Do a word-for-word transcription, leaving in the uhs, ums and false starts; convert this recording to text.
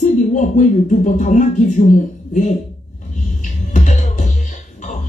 See the work where you do, but I want give you more. Yeah. Hello.